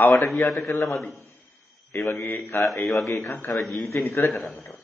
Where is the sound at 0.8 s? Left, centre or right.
Centre.